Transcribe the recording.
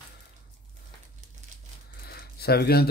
So we're going to